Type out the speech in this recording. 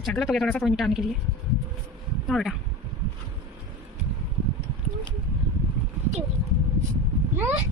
अच्छा, गलत हो गया थोड़ा सा, थोड़ा मिटाने के लिए। हाँ बेटा।